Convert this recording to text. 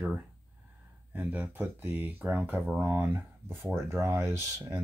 And put the ground cover on before it dries, and